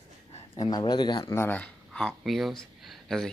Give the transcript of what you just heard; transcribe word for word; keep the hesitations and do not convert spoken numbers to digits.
And my brother got a lot of Hot Wheels.